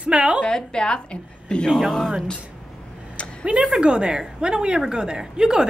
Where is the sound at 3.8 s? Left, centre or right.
Right.